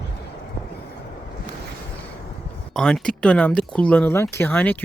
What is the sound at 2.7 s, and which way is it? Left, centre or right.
Speech, centre.